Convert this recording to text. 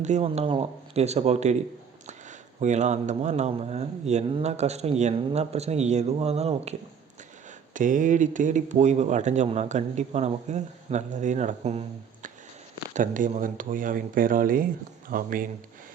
வந்தாங்களாம் ஏசப்பாவை தேடி. ஓகேங்களா? அந்த மாதிரி நாம் என்ன கஷ்டம் என்ன பிரச்சனை எதுவாக இருந்தாலும் ஓகே, தேடி தேடி போய் அடைஞ்சோம்னா கண்டிப்பாக நமக்கு நல்லதே நடக்கும். தந்தை மகன் தூயாவின் பெயராலே ஆமீன்.